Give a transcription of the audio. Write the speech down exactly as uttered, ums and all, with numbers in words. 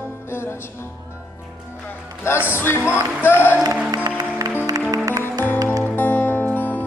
Era già lassù in montagna.